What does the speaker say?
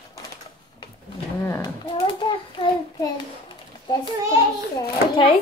Yeah. I want to open this. Okay.